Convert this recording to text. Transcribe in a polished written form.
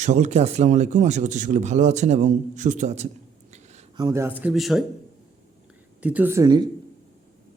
সকলকে আসসালামু আলাইকুম। আশা করছি সকলে ভালো আছেন এবং সুস্থ আছেন। আমাদের আজকের বিষয় তৃতীয় শ্রেণীর।